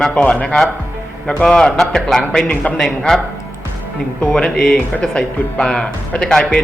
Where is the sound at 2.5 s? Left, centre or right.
Left.